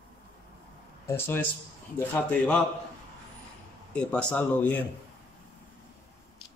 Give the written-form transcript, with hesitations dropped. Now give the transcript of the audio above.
Eso es dejarte llevar y pasarlo bien.